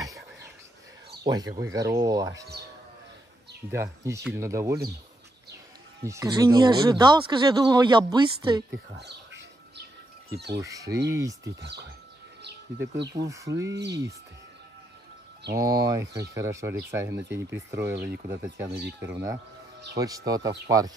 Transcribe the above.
Ой, какой хороший. Да, не сильно доволен. Не сильно Скажи, не доволен. Ожидал, скажи, я думала, я быстрый. Ты хороший. Ты пушистый такой. Ты такой пушистый. Ой, как хорошо, Александровна тебя не пристроила никуда, Татьяна Викторовна. А? Хоть что-то в парке.